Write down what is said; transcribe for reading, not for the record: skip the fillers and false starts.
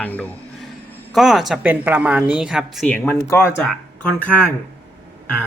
งดู ก็จะเป็นประมาณนี้ครับ เสียงมันก็จะค่อนข้าง